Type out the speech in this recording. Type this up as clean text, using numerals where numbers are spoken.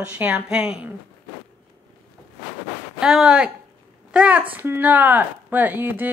Champagne. I'm like, that's not what you do.